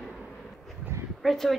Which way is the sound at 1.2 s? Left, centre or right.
Centre.